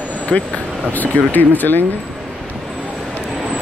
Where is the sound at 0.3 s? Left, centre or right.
Left.